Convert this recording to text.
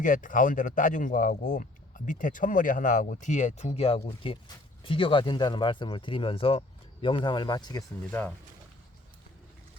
개 가운데로 따준 거하고 밑에 첫머리 하나하고 뒤에 두 개하고 이렇게 비교가 된다는 말씀을 드리면서 영상을 마치겠습니다.